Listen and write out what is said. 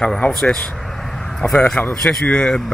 Gaan we 5:30, of gaan we op 6 uur.